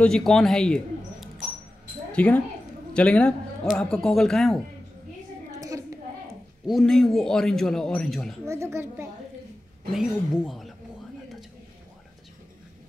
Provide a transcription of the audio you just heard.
जी कौन है ये, ठीक है ना, चलेंगे ना। और आपका गॉगल कहाँ है वो? वो नहीं, वो ऑरेंज वाला, ऑरेंज वाला वो तो घर पे। नहीं, वो बुआ वाला, बुआ वाला था जो, बुआ वाला था जो।